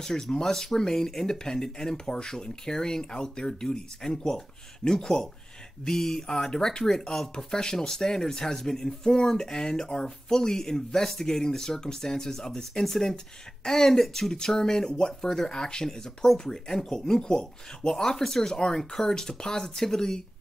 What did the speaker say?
Must remain independent and impartial in carrying out their duties, end quote. New quote. The Directorate of Professional Standards has been informed and are fully investigating the circumstances of this incident and to determine what further action is appropriate, end quote. New quote. While officers are encouraged to positively